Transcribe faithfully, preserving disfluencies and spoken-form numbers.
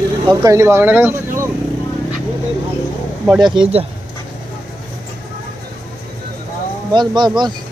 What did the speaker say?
अब कहीं नहीं भागना कहीं, बढ़िया खींच दे, बस बस बस।